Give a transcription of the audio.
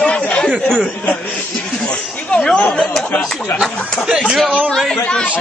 You're already pushing it. You're already pushing.